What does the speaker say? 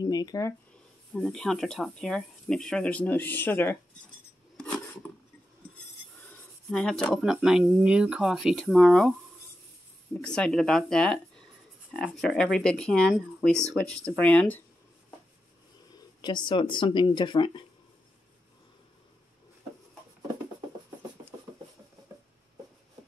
Maker on the countertop here. Make sure there's no sugar. And I have to open up my new coffee tomorrow. I'm excited about that. After every big can, we switch the brand just so it's something different.